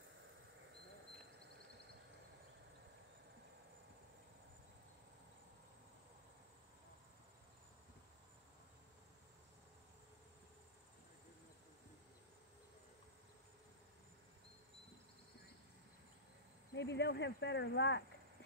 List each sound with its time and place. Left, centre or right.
16.7 s speech: left